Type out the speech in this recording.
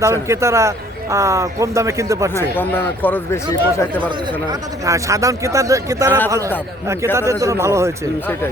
সাধারণ ক্রেতারা কম দামে কিনতে পারছে। কম দামে, খরচ বেশি, পোষাইতে পারতেছে না। হ্যাঁ, সাধারণ ক্রেতারা ভালো, ক্রেতাদের জন্য ভালো হয়েছে। সেটাই।